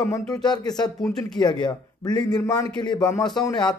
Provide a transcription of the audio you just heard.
मंत्रोच्चार के साथ पूजन किया गया। बिल्डिंग निर्माण के लिए भामाशाहों ने।